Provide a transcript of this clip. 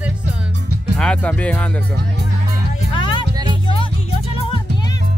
Ah, también Anderson. Ah, y yo se los horneé.